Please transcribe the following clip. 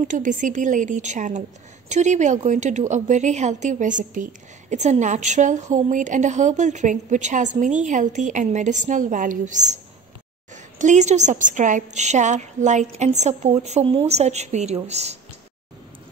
To Busy Bee Lady channel. Today we are going to do a very healthy recipe. It's a natural, homemade and a herbal drink which has many healthy and medicinal values. Please do subscribe, share, like and support for more such videos.